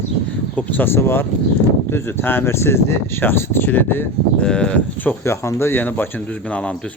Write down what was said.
Kupçası var. Düzdür, təmirsizdir, şəxsi tikilidir. Çox yaxındır. Yeni Bakının düz binaların düz.